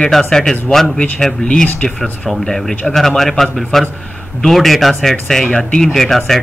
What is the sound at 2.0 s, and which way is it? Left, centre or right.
Speech, centre.